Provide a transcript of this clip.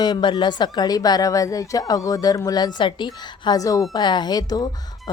नोव्हेंबरला सकाळी 12 वाजायच्या अगोदर मुलांसाठी हा जो उपाय आहे तो.